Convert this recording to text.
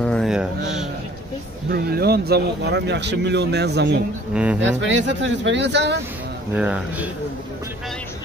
Yaxshi. 1 million zamoklar ham yaxshi, milliondan zamok. Yaxshi.